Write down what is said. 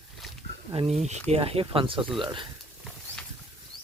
आणि हे आहे फणसाचं झाड.